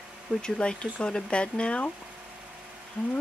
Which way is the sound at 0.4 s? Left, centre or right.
Left.